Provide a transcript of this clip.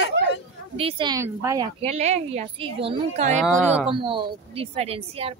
Dicen, vaya, ¿qué es? Y así, yo nunca he podido como diferenciar.